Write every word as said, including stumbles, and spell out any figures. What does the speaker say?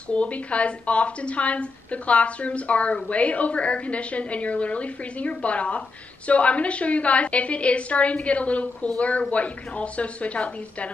School, because oftentimes the classrooms are way over air conditioned and you're literally freezing your butt off. So I'm going to show you guys, if it is starting to get a little cooler, what you can also switch out these denim